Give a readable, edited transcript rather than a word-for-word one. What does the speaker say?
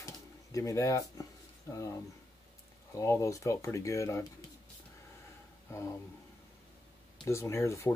Give me that. All those felt pretty good. This one here is a